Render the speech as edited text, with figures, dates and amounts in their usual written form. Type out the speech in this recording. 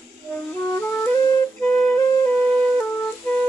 (no speech)